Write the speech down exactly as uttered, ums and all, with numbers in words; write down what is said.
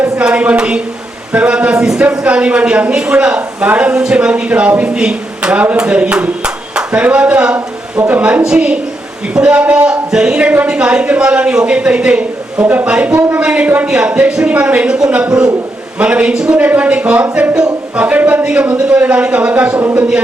కానివ్వండి, తర్వాత సిస్టమ్స్ కానివ్వండి, అన్ని కూడా మేడం నుంచే మనకి ఇక్కడ ఆఫీస్ కి రావడం జరిగింది. తర్వాత ఒక మంచి, ఇప్పుడు దాకా జరిగినటువంటి కార్యక్రమాలన్నీ ఒక ఎత్తు అయితే, ఒక పరిపూర్ణమైనటువంటి అధ్యక్షుని మనం ఎన్నుకున్నప్పుడు మనం ఎంచుకున్నటువంటి కాన్సెప్ట్ పకడ్బందీగా ముందుకు వెళ్ళడానికి అవకాశం ఉంటుంది.